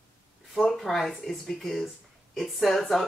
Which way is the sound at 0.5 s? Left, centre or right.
Centre.